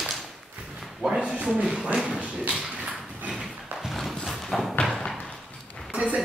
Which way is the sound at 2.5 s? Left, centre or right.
Centre.